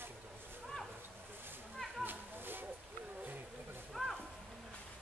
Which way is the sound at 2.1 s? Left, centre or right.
Right.